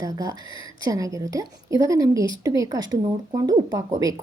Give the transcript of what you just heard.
ಚೆನ್ನಾಗಿರುತ್ತೆ. ಇವಾಗ ನಮಗೆ ಎಷ್ಟು ಬೇಕೋ ಅಷ್ಟು ನೋಡಿಕೊಂಡು ಉಪ್ಪು ಹಾಕ್ಕೋಬೇಕು.